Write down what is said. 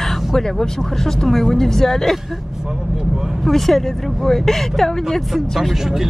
Коля, в общем, хорошо, что мы его не взяли. Слава богу, а. Мы взяли другой. Там нет Там еще.